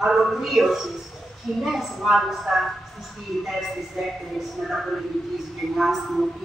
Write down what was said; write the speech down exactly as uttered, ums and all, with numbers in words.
αλωτρίωσης, κοινές μάλιστα στους ποιητές της δεύτερης μεταπολεμικής γενιάς, την οποία